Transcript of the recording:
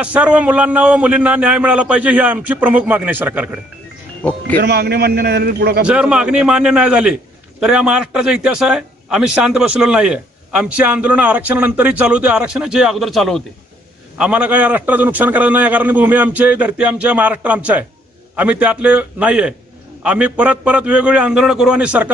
सर्व मुलांना व मुलींना न्याय मिळाला पाहिजे, ही आमची प्रमुख मागणी आहे सरकारकडे. ओके. जर मागणी मान्य नाही झाली तर पुढं का? जर मागणी मान्य नाही झाली तर या महाराष्ट्राचा इतिहास आहे, आम्ही शांत बसलेलो नाहीये. आमची आंदोलन आरक्षणानंतरही चालू होते, आरक्षणाचे अगोदर चालू होते. आम्हाला काही राष्ट्राचं नुकसान करायचं नाही, कारण भूमी आमची आहे, धरती आमची आहे, महाराष्ट्र आमचा आहे. आम्ही त्यातले नाहीये. आम्ही परत परत वेगवेगळी आंदोलन करू आणि सरकार.